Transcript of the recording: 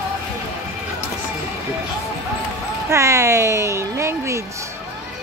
Thai language.